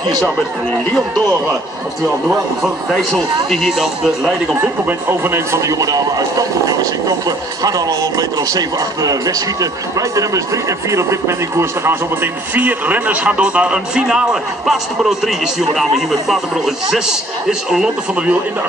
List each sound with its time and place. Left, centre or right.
2.9 s speech: centre
4.6 s speech: right
12.5 s speech: right